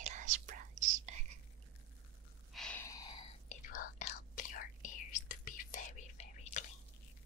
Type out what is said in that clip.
Eyelash brush. It will help your ears to be very, very clean.